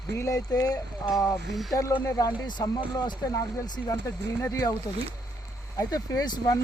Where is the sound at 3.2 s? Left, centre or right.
Left.